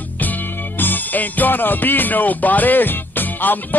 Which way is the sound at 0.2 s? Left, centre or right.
Left.